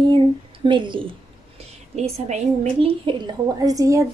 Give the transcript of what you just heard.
ملي. ليه 70 ملي؟ اللي هو أزيد.